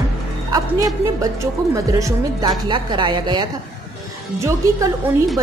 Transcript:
अपने अपने बच्चों को मदरसों में दाखिला कराया गया था, जो कि कल उन्हीं।